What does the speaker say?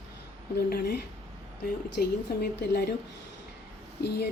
അതുകൊണ്ടാണ്. അപ്പം ചെയ്യുന്ന സമയത്ത് എല്ലാവരും ഈ.